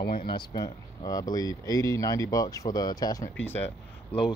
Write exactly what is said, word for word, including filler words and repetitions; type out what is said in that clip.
I went and I spent, uh, I believe, eighty, ninety bucks for the attachment piece at Lowe's.